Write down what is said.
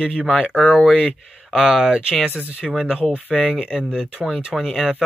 Give you my early chances to win the whole thing in the 2020 NFL.